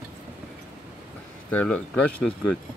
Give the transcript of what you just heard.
The clutch looks good.